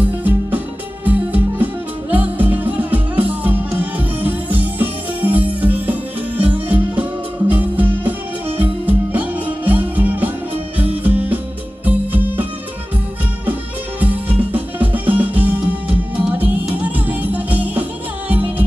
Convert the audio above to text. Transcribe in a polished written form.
เลิกเรียนเมื่อไหร่ก็บอกมานะคะ หล่อดีอะไรก็ดีก็ได้ไม่ดี